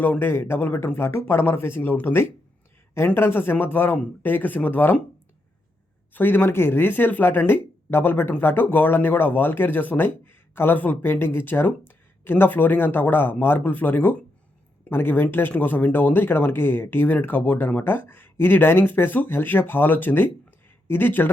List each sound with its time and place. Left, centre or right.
0.0 s speech: left
6.1 s speech: left